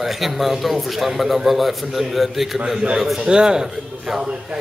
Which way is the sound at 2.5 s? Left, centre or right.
Centre.